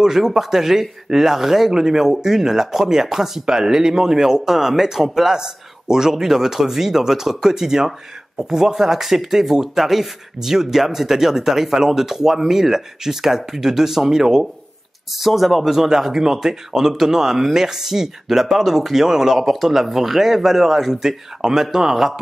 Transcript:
Je vais vous partager la règle numéro 1, la première principale, l'élément numéro 1 à mettre en place aujourd'hui dans votre vie, dans votre quotidien, pour pouvoir faire accepter vos tarifs dits haut de gamme, c'est-à-dire des tarifs allant de 3 000 jusqu'à plus de 200 000 euros, sans avoir besoin d'argumenter, en obtenant un merci de la part de vos clients et en leur apportant de la vraie valeur ajoutée, en maintenant un rapport.